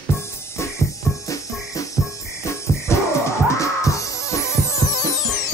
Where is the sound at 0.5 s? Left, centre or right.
Left.